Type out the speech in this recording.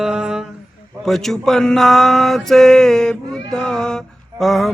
पचुपन्नाचे Buddha.